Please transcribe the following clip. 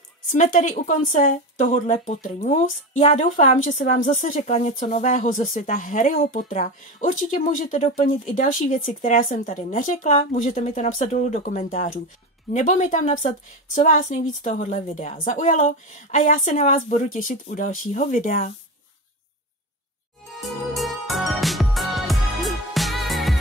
Jsme tedy u konce tohodle Potter News. Já doufám, že jsem vám zase řekla něco nového ze světa Harryho Pottera. Určitě můžete doplnit i další věci, které jsem tady neřekla, můžete mi to napsat dolů do komentářů. Nebo mi tam napsat, co vás nejvíc tohodle videa zaujalo, a já se na vás budu těšit u dalšího videa.